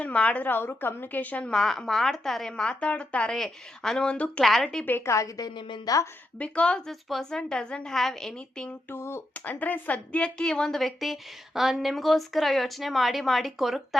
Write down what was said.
ಮಾಡಿದ್ರೆ ಅವರು ಕಮ್ಯುನಿಕೇಶನ್ ಮಾಡ್ತಾರೆ, ಮಾತಾಡ್ತಾರೆ ಅನ್ನೋ ಒಂದು ಕ್ಲಾರಿಟಿ ಬೇಕಾಗಿದೆ ನಿಮ್ಮಿಂದ. Because this person doesn't have anything to, ಅಂದರೆ ಸದ್ಯಕ್ಕೆ ಈ ಒಂದು ವ್ಯಕ್ತಿ ನಿಮಗೋಸ್ಕರ ಯೋಚನೆ ಮಾಡಿ ಮಾಡಿ ಕೊರಗ್ತಾ.